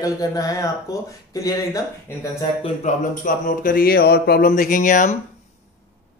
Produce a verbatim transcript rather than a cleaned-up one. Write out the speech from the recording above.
करना है आपको। क्लियर है एकदम? इन कंसेप्ट को, इन प्रॉब्लम्स को आप नोट करिए और प्रॉब्लम देखेंगे हम।